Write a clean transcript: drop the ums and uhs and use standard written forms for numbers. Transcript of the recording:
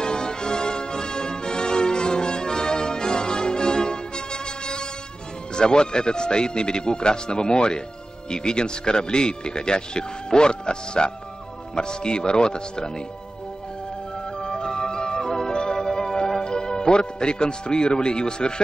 Завод этот стоит на берегу Красного моря и виден с кораблей, приходящих в порт Ассаб, морские ворота страны. Порт реконструировали и усовершенствовали.